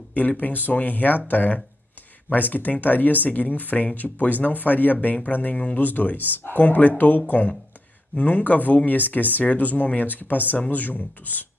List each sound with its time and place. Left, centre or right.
0.1 s speech: left